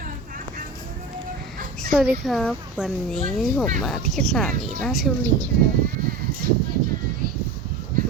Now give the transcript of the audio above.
สวัสดีครับ วันนี้ผมมาที่สถานีราชบุรีครับ